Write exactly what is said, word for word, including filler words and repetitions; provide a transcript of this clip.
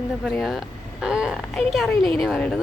എന്താ പറയുക, എനിക്കറിയില്ല എങ്ങനെയാണ് പറയേണ്ടത്.